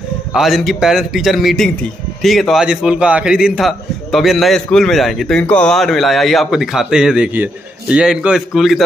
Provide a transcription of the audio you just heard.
आज इनकी parents teacher meeting थी, ठीक है, तो आज स्कूल का आखिरी दिन था, तो अब ये नए स्कूल में जाएंगे, तो इनको अवार्ड मिला है। ये आपको दिखाते हैं, देखिए ये इनको स्कूल की तरफ।